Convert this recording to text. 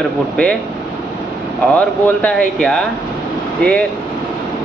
Airport पे और बोलता है क्या ये।